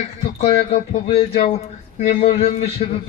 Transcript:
Jak tu kolega powiedział, nie możemy się.